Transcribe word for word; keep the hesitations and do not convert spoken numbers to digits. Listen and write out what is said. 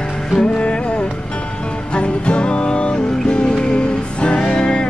I don't deserve.